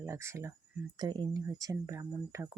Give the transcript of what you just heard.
লাগছিল। তো ইনি হচ্ছেন ব্রাহ্মণ ঠাকুর।